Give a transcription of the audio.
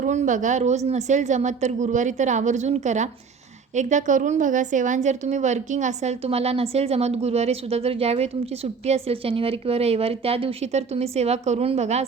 करून बघा. रोज नसेल जमत तर गुरुवारी तर आवर्जून करा. एकदा करून बघा सेवा. जर तुम्ही वर्किंग असाल, तुम्हाला नसेल जमत गुरुवारीसुद्धा, तर ज्यावेळी तुमची सुट्टी असेल शनिवारी किंवा रविवारी, त्या दिवशी तर तुम्ही सेवा करून बघा.